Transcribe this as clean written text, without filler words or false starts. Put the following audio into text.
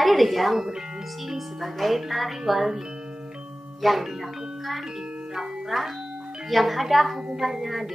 Tari Rejang berfungsi sebagai tari wali yang dilakukan di pura-pura yang ada hubungannya.